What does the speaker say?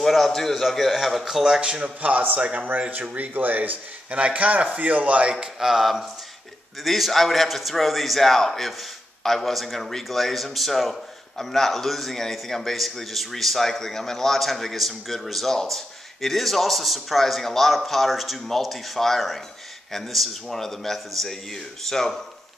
What I'll do is I'll have a collection of pots like I'm ready to reglaze, and I kind of feel like these, I would have to throw these out if I wasn't going to reglaze them, so I'm not losing anything. I'm basically just recycling them, and a lot of times I get some good results. It is also surprising, a lot of potters do multi-firing, and this is one of the methods they use. So.